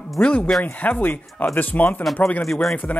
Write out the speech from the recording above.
Really wearing heavily this month, and I'm probably gonna be wearing for the